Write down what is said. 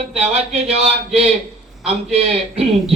तेव्हाचे जेव्हा जे आमचे.